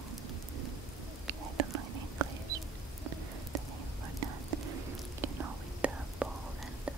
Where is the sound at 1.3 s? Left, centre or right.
Right.